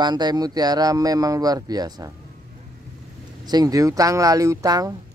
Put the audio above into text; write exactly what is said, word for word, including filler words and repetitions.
Pantai Mutiara memang luar biasa. Sing diutang lali utang.